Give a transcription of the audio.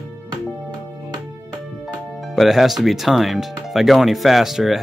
But it has to be timed. If I go any faster, it